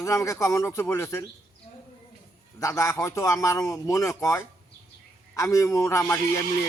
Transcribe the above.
আমাকে কমেন্ট বক্সে বলেছেন, দাদা হয়তো আমার মনে কয় আমি মোটামুটি এমনি।